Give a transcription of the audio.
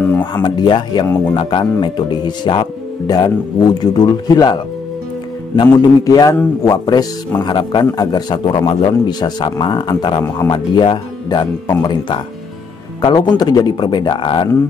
Muhammadiyah yang menggunakan metode hisab dan wujudul hilal. Namun demikian, Wapres mengharapkan agar satu Ramadan bisa sama antara Muhammadiyah dan pemerintah. Kalaupun terjadi perbedaan,